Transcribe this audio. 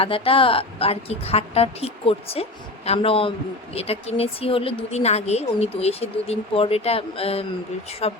দাদাটা আর কি খাটটা ঠিক করছে। আমরা এটা কিনেছি হলো দুদিন আগে, উনি তো এসে দুদিন পর এটা সব।